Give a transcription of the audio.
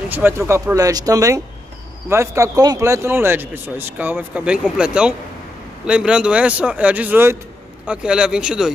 A gente vai trocar pro LED também. Vai ficar completo no LED, pessoal. Esse carro vai ficar bem completão. Lembrando, essa é a 18, aquela é a 22.